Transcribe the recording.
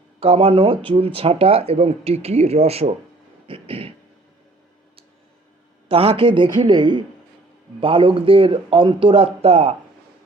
কামানো চুল ছাঁটা এবং টিকি রস। তাহাকে দেখিলেই বালকদের অন্তরাত্মা।